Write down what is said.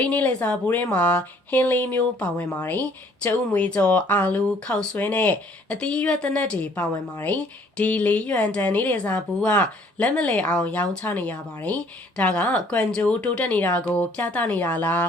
ဒီနေ့လေစာဘူးထဲမှာဟင်းလေးမျိုးပါဝင်ပါတယ်။ကြက်ဥမွေကြော်အာလူးခောက်ဆွဲနဲ့အသီးရွက်သနက်တွေပါဝင်ပါတယ်။ဒီလေးယွမ်တန်နေ့လည်စာဘူးကလက်မလည်အောင်ရောင်းချနေရပါတယ်။ဒါကကွမ်ကျိုးတိုးတက်နေတာကိုပြသနေတာလား။